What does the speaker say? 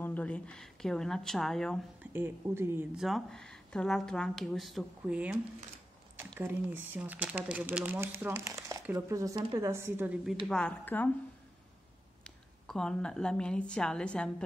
Ciondoli che ho in acciaio e utilizzo. Tra l'altro anche questo qui è carinissimo, aspettate che ve lo mostro, che l'ho preso sempre dal sito di Beauty Park con la mia iniziale sempre.